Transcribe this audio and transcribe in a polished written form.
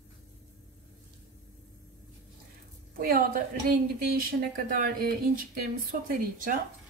Bu yağda rengi değişene kadar inciklerimi soteleyeceğim.